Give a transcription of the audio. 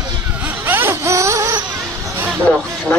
Noch 2.